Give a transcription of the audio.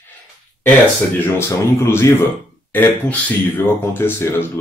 Essa disjunção inclusiva é possível acontecer as duas.